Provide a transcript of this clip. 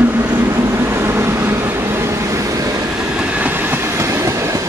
(no speech)